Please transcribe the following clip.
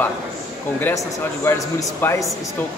Congresso Nacional de Guardas Municipais, estou com